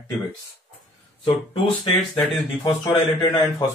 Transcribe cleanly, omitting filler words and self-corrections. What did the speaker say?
Activates. So two states, that is dephosphorylated and